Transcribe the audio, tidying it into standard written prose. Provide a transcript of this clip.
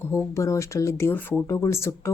ಹೋಗಿ ಬರೋ ಅಷ್ಟರಲ್ಲಿ ದೇವ್ರ ಫೋಟೋಗಳು ಸುಟ್ಟೋ.